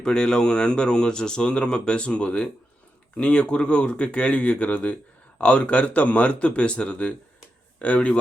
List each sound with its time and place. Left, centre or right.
0.0 s speech: centre